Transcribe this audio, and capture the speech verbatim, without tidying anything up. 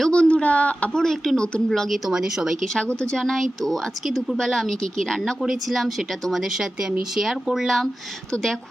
Hello বন্ধুরা, আবারও একটি নতুন ব্লগে তোমাদের সবাইকে স্বাগত জানাই। তো আজকে দুপুরবেলা আমি কী কী রান্না করেছিলাম সেটা তোমাদের সাথে আমি শেয়ার করলাম। তো দেখো।